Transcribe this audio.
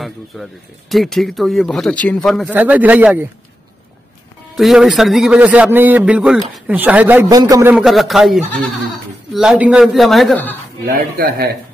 दूसरा देते। ठीक ठीक, तो ये बहुत अच्छी इन्फॉर्मेशन। शाहिद भाई दिखाइए आगे। तो ये भाई सर्दी की वजह से आपने ये बिल्कुल शाहिद भाई बंद कमरे में कर रखा है ये। जी। लाइटिंग का इंतजाम है इधर? लाइट का है।